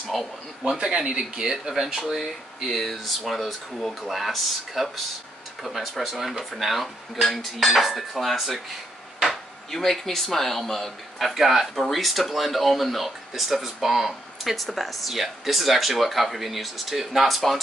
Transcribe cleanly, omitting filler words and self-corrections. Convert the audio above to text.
Small one. One thing I need to get eventually is one of those cool glass cups to put my espresso in, but for now, I'm going to use the classic You Make Me Smile mug. I've got Barista Blend almond milk. This stuff is bomb. It's the best. Yeah, this is actually what Coffee Bean uses too. Not sponsored.